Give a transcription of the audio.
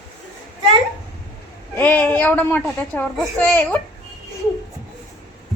चल. ए, एवढा मोठा त्याच्यावर बसतोय, उठ.